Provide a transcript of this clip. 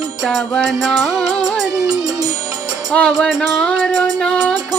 ತವ ನಾರಿ ಅವನಾರೋ.